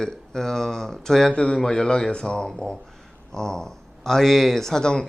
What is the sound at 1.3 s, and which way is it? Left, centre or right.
Speech, left.